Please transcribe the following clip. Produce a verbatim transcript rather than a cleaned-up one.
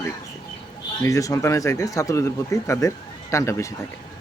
দেখতেছি। নিজের সন্তানের চাইতে ছাত্রদের প্রতি তাদের টানটা বেশি থাকে।